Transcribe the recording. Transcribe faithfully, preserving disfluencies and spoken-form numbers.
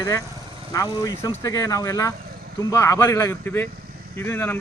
ಇದೆ. ನಾವು ಈ ಸಂಸ್ಥೆಗೆ ನಾವು ಎಲ್ಲ ತುಂಬ ಆಭಾರಿಗಳಾಗಿರ್ತೀವಿ. ಇದರಿಂದ ನಮಗೆ.